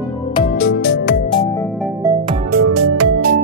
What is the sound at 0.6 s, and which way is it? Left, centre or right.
Music, left.